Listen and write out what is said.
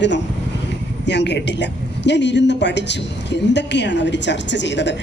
ഞാൻ കേട്ടില്ല. ഞാൻ ഇരുന്ന് പഠിച്ചു എന്തൊക്കെയാണ് അവർ ചർച്ച ചെയ്തത്.